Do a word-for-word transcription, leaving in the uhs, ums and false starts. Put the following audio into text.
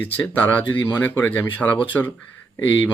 দিচ্ছে, তারা যদি মনে করে যে আমি সারা বছর এই।